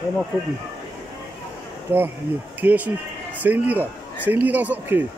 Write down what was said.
Ja, mal gucken. Da, hier, Kirschen, 10 Lira. 10 Lira ist okay.